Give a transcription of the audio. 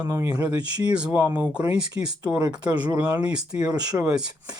Шановні глядачі, з вами український історик та журналіст Ігор Швець.